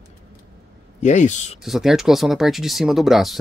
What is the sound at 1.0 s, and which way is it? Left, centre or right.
Speech, left.